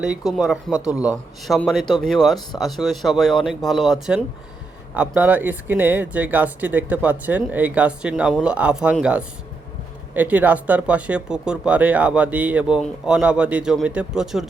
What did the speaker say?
আলাইকুম রহমতুল্লাহ। সম্মানিত ভিউয়ার্স, আশা করি সবাই অনেক ভালো আছেন। আপনারা স্ক্রিনে যে গাছটি দেখতে পাচ্ছেন, এই গাছটির নাম হলো আফাং গাছ। এটি রাস্তার পাশে, পুকুর পাড়ে, আবাদি এবং অনাবাদি জমিতে প্রচুর।